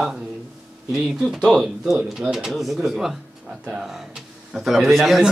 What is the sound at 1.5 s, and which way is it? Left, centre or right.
A man's voice, centre.